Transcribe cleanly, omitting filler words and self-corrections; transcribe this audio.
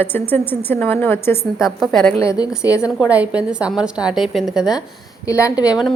చిన్న చిన్న చిన్న చిన్నవన్నీ వచ్చేసింది తప్ప పెరగలేదు. ఇంకా సీజన్ కూడా అయిపోయింది, సమ్మర్ స్టార్ట్ అయిపోయింది కదా. ఇలాంటివి ఏమైనా.